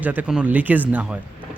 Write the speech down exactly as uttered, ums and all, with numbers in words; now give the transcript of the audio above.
যাতে কোনো লিকেজ না হয়।